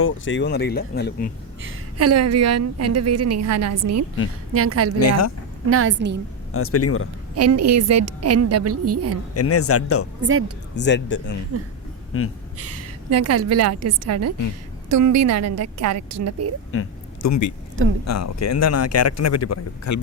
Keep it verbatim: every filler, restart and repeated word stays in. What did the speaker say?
ചെയ്യുമോന്നറിയില്ല, എന്നാലും ഉം. Hello every one, എന്റെ പേര് നേഹ നാസ്നീൻ. ഞാൻ ഖൽബിലെ നേഹ? നാസ്നീൻ. സ്പെല്ലിംഗ് പറ. N A Z N double E N. N A സെഡോ? Z. Z. ഞാൻ ഖൽബിലെ ആർട്ടിസ്റ്റാണ്. തുമ്പി എന്നാണ് എന്റെ ക്യാരക്ടറിന്റെ പേര്. തുമ്പി. തുമ്പി. ആ, ഓക്കെ. എന്താണ് ആ ക്യാരക്ടറിനെ പറ്റി പറയൂ. ഖൽബിൽ.